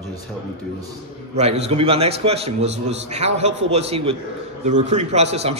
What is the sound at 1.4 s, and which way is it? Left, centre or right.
A man's voice, centre.